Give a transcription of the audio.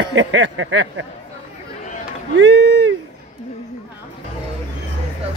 Yee.